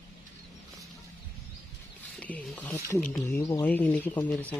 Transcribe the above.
Iki arep diunduhi wohe ngene iki, pemirsa.